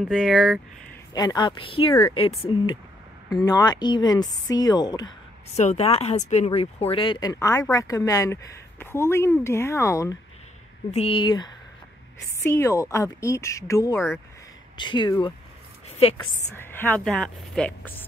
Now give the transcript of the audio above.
There and up here, it's not even sealed. So that has been reported, and I recommend pulling down the seal of each door to have that fixed.